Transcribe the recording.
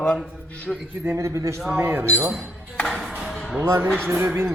Şu iki demiri birleştirmeye yarıyor. Bunlar ne işe yarıyor bilmiyorum.